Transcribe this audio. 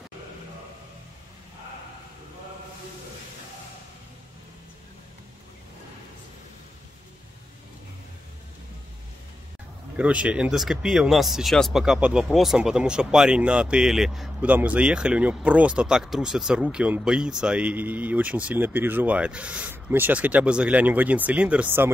Короче, эндоскопия у нас сейчас пока под вопросом, потому что парень на отеле, куда мы заехали, у него просто так трусятся руки, он боится и очень сильно переживает. Мы сейчас хотя бы заглянем в один цилиндр, самый